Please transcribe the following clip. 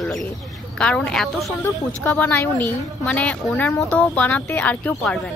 লাগে, কারণ এত সুন্দর ফুচকা বানায় উনি, মানে ওনার মতো বানাতে আর কেউ পারবে না।